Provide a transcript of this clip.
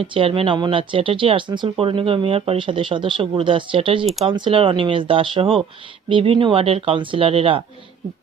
Chairman Amarnath Chatterjee, Asansol পৌর নিগম mayor পরিষদের সদস্য গুরুদাস চ্যাটার্জি, কাউন্সিলর অনিমেষ দাস সহ বিভিন্ন ওয়ার্ডের কাউন্সিলরেরা।